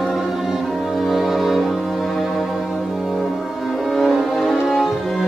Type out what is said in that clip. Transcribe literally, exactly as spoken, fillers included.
(no speech)